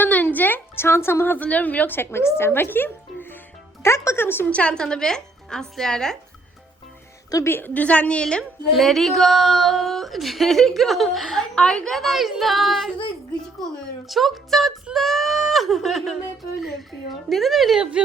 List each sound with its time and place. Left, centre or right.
0.0 s a woman's voice: left
3.8 s speech: left
4.5 s a woman's voice: centre
7.4 s a woman's voice: left; by 8.4 s centre
8.7 s a woman's voice: centre
11.5 s a woman's voice: centre
14.1 s a woman's voice: centre
16.9 s speech: left
17.2 s a woman's voice: centre